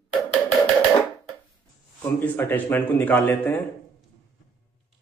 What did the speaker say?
तो हम इस अटैचमेंट को निकाल लेते हैं।